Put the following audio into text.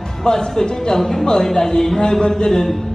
Và xin được trân trọng kính mời đại diện hai bên gia đình.